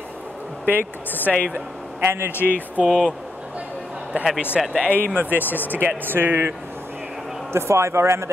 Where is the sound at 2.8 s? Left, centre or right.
Centre.